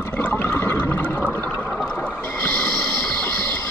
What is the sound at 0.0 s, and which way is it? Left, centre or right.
Toilet flush, left.